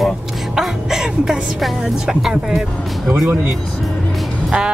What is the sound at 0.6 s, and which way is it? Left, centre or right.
Music, centre.